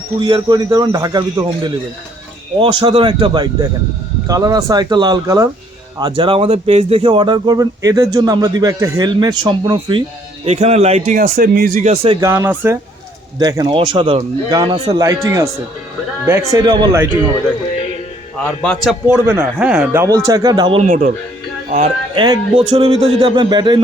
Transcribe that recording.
Courier করে নিতে পারবেন, ঢাকার ভিতর হোম ডেলিভারি। অসাধারণ একটা বাইক দেখেন, কালার আছে একটা লাল কালার। আর যারা আমাদের পেজ দেখে অর্ডার করবেন, এদের জন্য আমরা দিব একটা হেলমেট সম্পূর্ণ ফ্রি। এখানে লাইটিং আছে, মিউজিক আছে, গান আছে। দেখেন অসাধারণ গান আছে, লাইটিং আছে, ব্যাক সাইডে আবার লাইটিং হবে দেখেন। আর বাচ্চা পড়বে না, হ্যাঁ, ডাবল চাকা, ডাবল মোটর। আর এক বছরের ভিতরে যদি আপনার ব্যাটারি